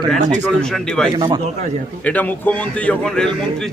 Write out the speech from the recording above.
Anti collision device, এটা মুখ্যমন্ত্রী যখন রেলমন্ত্রী।